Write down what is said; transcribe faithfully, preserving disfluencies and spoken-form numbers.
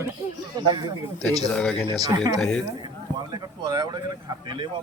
त्याची जागा घेण्यासाठी येत आहेत.